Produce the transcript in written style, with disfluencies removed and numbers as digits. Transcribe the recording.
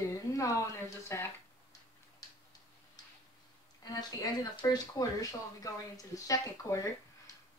No, and there's a sack. And that's the end of the first quarter, so we'll be going into the second quarter.